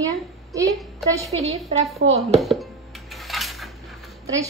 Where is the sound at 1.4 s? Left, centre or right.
Right.